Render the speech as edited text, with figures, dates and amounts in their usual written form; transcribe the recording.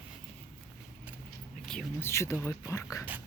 Такий у нас чудовий парк.